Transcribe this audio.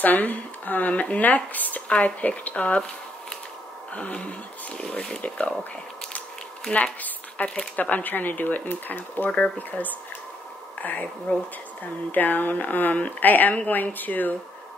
Next I picked up, let's see, where did it go? Okay. Next I picked up, I'm trying to do it in kind of order because I wrote them down. I am going to